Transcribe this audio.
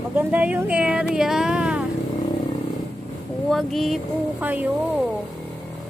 Maganda yung area. Wagi po kayo.